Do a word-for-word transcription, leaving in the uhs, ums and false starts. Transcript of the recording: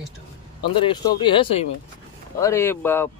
अंदर स्ट्रॉबेरी है सही में। अरे बाप।